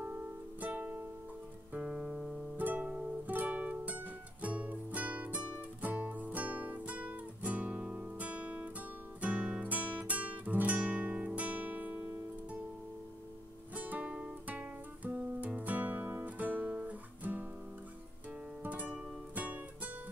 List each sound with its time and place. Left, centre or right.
0.0 s music: right
2.5 s music: right
7.8 s guitar: centre
9.2 s music: centre
13.7 s music: right
15.4 s music: right
18.6 s music: right